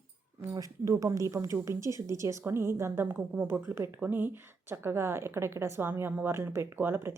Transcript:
ధూపం దీపం చూపించి శుద్ధి చేసుకొని గంధం కుంకుమ బొట్లు పెట్టుకొని చక్కగా ఎక్కడెక్కడ స్వామి అమ్మవార్లను పెట్టుకోవాలో ప్రతి.